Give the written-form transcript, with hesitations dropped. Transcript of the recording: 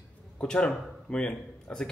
¿Escucharon? Muy bien. Así que